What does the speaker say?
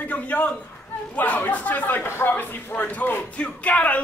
Brigham Young. Wow, it's just like the prophecy foretold, too. God, I